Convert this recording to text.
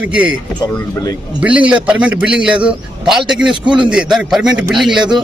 Building లేదు, permanent building లేదు. Polytechnic school ఉంది, దానికి పర్మనెంట్ బిల్డింగ్ లేదు.